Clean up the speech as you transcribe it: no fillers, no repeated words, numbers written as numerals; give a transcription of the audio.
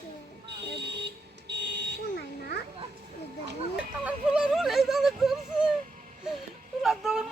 আমার পোলার এইভাবে ধরছে। পোলার।